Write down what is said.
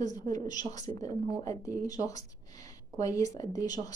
تظهر الشخص ده ان هو قد إيه شخص كويس، قد إيه شخص.